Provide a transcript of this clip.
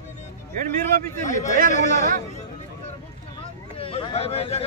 ఏంటి మీరు పంపించింది? భయాలు ఉన్నారా?